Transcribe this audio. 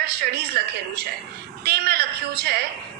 Studies લખેલું છે, તે મેં લખ્યું છે.